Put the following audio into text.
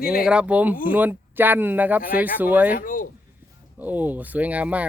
นี่ครับผมนวลจันทร์นะครับ สวยๆ โอ้สวยงามมาก